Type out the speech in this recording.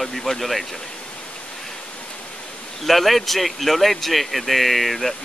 Vi voglio leggere. La legge.